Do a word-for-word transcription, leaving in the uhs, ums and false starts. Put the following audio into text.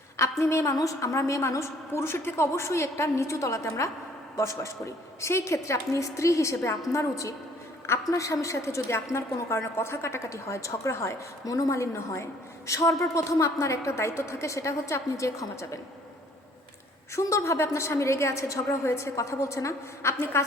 আপনি মেয়ে মানুষ, আমরা মেয়ে মানুষ, পুরুষের থেকে অবশ্যই একটা নিচু তলাতে আমরা বসবাস করি। সেই ক্ষেত্রে আপনি স্ত্রী হিসেবে আপনার উচিত আপনার স্বামীর সাথে যদি আপনার কোনো কারণে কথা কাটাকাটি হয়, ঝগড়া হয়, মনোমালিন্য হয়, সর্বপ্রথম আপনার একটা দায়িত্ব থাকে, সেটা হচ্ছে আপনি যে ক্ষমা চাবেন। সুন্দরভাবে আপনার স্বামী রেগে আছে, ঝগড়া হয়েছে, কথা বলছে না, আপনি কাজ।